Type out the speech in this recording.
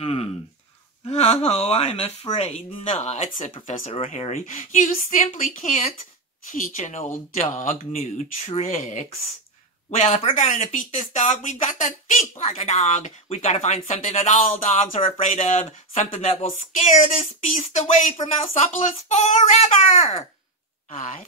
Oh, I'm afraid not, said Professor O'Hairy. You simply can't teach an old dog new tricks. Well, if we're going to defeat this dog, we've got to think like a dog. We've got to find something that all dogs are afraid of, something that will scare this beast away from Mouseopolis forever. I